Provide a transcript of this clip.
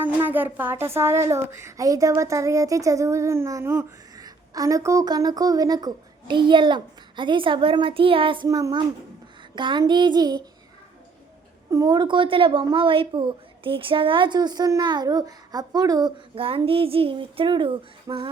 నగర్ పాఠశాలలో 5వ తరగతి చదువుతున్నాను. అనకు కనకు వినకు TLM అది సబర్మతి ఆశ్రమం. గాంధీజీ మూడు కోతుల బొమ్మ వైపు దీక్షగా చూస్తున్నారు. అప్పుడు గాంధీజీ మిత్రుడు.